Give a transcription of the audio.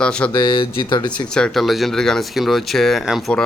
তার সাথে G36 এর একটা লেজেন্ডারি গান স্কিন রয়েছে, M4।